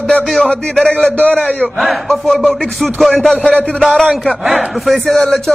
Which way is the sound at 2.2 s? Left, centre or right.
Centre.